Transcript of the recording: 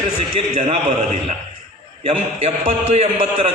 ಸಿಕ್ಕಿದ್ರೆ ಜನ ಬರೋದಿಲ್ಲ. 70-80ರ.